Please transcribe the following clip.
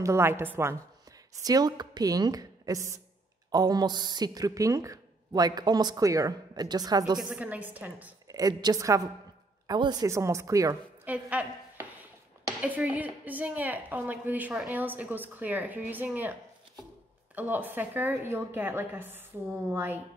The lightest one. Silk Pink is almost see-through pink, like almost clear. It just has those... It gives like a nice tint. It just have, I would say it's almost clear. If you're using it on like really short nails, it goes clear. If you're using it a lot thicker, you'll get like a slight